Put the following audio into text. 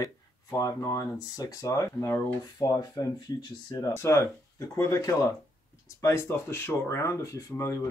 5.9 and 6.0, and they're all 5-fin future setup. So the Quiver Killer, it's based off the short round if you're familiar with.